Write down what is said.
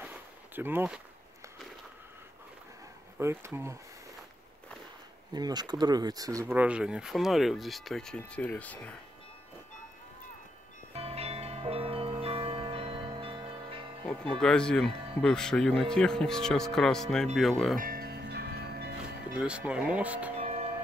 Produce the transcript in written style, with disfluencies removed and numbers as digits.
Темно, поэтому немножко дрыгается изображение. Фонари вот здесь такие интересные. Вот магазин бывший юный техник, сейчас красное и белое. Подвесной мост.